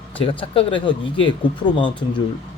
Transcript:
제가 착각을 해서 이게 고프로 마운트인 줄.